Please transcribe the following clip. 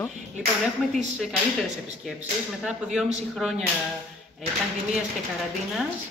Λοιπόν, έχουμε τις καλύτερες επισκέψεις μετά από 2,5 χρόνια πανδημίας και καραντίνας.